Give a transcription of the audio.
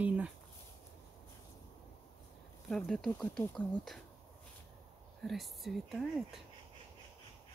Правда, только-только вот расцветает.